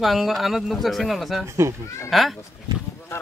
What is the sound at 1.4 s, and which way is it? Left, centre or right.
Speech, right.